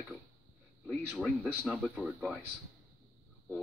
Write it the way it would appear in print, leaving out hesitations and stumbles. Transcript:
Please ring this number for advice.